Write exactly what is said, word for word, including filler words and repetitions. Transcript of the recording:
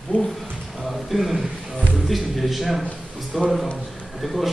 Був активним політичним діячем, істориком, а також.